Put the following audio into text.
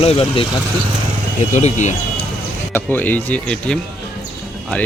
এবার দেখাচ্ছি ভেতরে গিয়ে। দেখো এই যে এটিএম, আর।